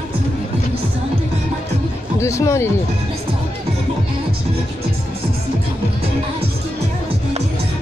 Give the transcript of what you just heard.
Doucement, Lily.